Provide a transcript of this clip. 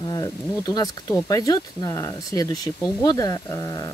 Ну вот у нас кто пойдет на следующие полгода?